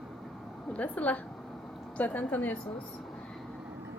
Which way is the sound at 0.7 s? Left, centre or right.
Left.